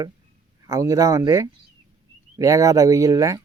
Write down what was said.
அவங்க தான் வந்து வேகாத வெயிலில்.